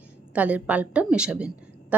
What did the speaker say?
তালের পাল্পটা মেশাবেন।